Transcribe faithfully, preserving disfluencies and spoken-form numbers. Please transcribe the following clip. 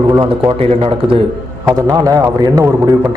அந்த கோட்டையில் நடக்குது. அதனால அவர் என்ன ஒரு முடிவு பண்றாரு?